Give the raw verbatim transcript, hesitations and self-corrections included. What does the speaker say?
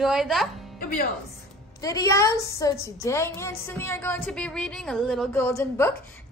Enjoy the videos. Videos. So today, me and Sydney are going to be reading a little golden book.